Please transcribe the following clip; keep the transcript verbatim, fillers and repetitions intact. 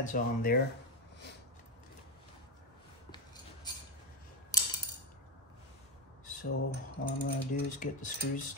On there. So all I'm gonna do is get the screws.